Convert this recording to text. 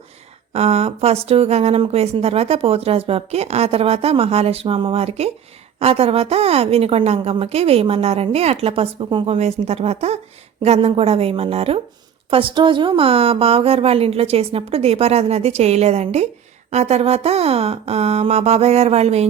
First గంగనమ్మకి వేసిన తర్వాత పోతురాజు బాబుకి, ఆ తర్వాత మహాలక్ష్మి అమ్మవారికి, ఆ తర్వాత వినుకొండ అంకమ్మకి వేయమన్నారండి. అట్లా పసుపు కుంకుమ వేసిన తర్వాత గంధం కూడా వేయమన్నారు. ఫస్ట్ రోజు మా బావగారు వాళ్ళ ఇంట్లో చేసినప్పుడు దీపారాధన అది చేయలేదండి. ఆ తర్వాత మా బాబాయ్ గారు వాళ్ళు.